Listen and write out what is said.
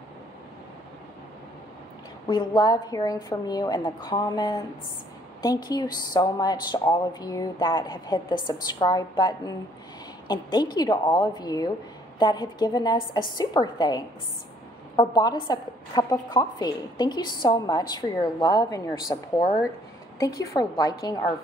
We love hearing from you in the comments. Thank you so much to all of you that have hit the subscribe button. And thank you to all of you that have given us a super thanks or bought us a cup of coffee. Thank you so much for your love and your support. Thank you for liking our